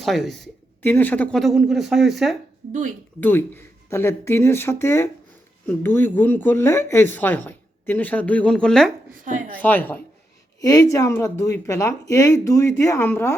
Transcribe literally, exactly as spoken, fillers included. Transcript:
ছয় হয়েছে। তিনের সাথে কত গুণ করে ছয় হয়েছে? দুই। দুই। তাহলে তিনের সাথে দুই গুণ করলে এই ছয় হয়। তিনের সাথে দুই গুণ করলে ছয় হয়। ছয় হয়। এই যে আমরা দুই পেলাম, এই দুই দিয়ে আমরা।